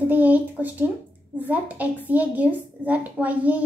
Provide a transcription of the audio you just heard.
The eighth question, ZXA gives ZYA.